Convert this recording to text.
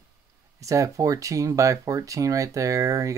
It's at 14 by 14 right there. You